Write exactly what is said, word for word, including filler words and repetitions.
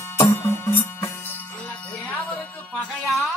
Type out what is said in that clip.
இல்ல தேவருக்கு பகையா?